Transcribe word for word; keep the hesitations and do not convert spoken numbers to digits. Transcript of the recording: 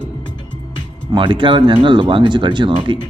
മടിക്കാതെ ഞങ്ങൾ വാങ്ങിച്ച് കഴിച്ചു നോക്കി.